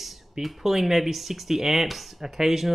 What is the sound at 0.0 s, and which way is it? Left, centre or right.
Speech, centre.